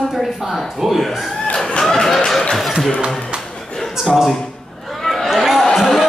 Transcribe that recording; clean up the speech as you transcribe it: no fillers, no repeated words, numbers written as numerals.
135. Oh, yes. That's a good one. It's Causey. Hello.